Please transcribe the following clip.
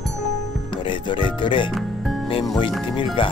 どれどれどれ、麺もいってみるか。